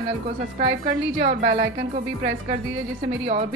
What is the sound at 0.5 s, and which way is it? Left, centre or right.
Speech, right.